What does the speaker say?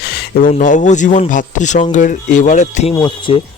এবং নবজীবন ভাতৃসংঘের এবারের থিম হচ্ছে।